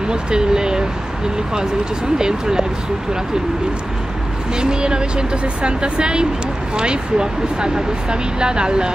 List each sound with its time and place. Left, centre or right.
0.1 s speech: right
2.1 s speech: right
4.6 s speech: right